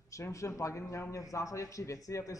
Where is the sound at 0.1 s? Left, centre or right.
Left.